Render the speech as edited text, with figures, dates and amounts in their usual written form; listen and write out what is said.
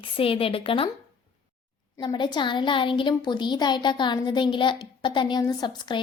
Mix ചെയ്തെടുക്കണം. നമ്മുടെ channel ആരെങ്കിലും പുതിയതായിട്ടാണ് കാണുന്നതെങ്കിൽ ഇപ്പം തന്നെ ഒന്ന് സബ്സ്ക്രൈബ്.